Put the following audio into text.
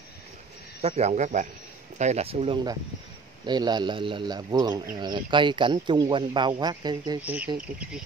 Rất rộng các bạn. Đây là sau lưng đây. Đây là vườn cây cảnh chung quanh bao quát cái.